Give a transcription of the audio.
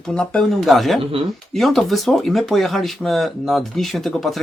Na pełnym gazie. I on to wysłał i my pojechaliśmy na Dni Świętego Patryka.